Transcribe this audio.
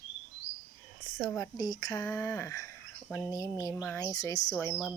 สวัสดีค่ะ วันนี้มีไม้สวยๆมา